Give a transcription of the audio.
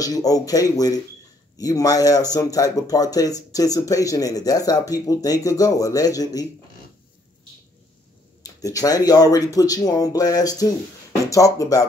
You okay with it, you might have some type of participation in it. That's how people think it go, allegedly. The tranny already put you on blast too and talked about